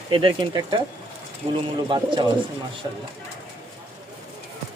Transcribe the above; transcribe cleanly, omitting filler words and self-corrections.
এদের কিন্তু একটা গুলুমুলু বাচ্চাও আছে মাশাআল্লাহ।